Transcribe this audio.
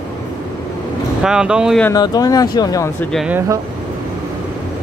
开往动物园的中央系统将时间联合。